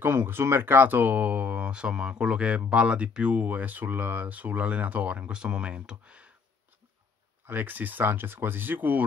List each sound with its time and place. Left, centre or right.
0.0 s speech: right; by 6.3 s centre
7.4 s speech: right